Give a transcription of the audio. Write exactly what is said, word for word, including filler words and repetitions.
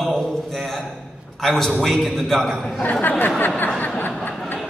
That I was awake in the dugout.